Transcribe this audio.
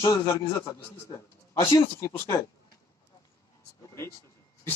Что это за организация, объясните? Осинцев не пускает.